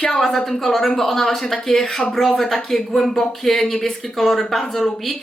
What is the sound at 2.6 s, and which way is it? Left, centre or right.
A woman's voice, centre.